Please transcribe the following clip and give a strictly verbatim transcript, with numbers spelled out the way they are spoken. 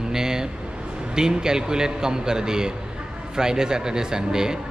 हमने दिन कैलकुलेट कम कर दिए, Friday, Saturday, Sunday.